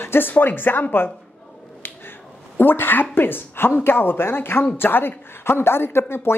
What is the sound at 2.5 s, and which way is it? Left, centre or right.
A woman's voice, left.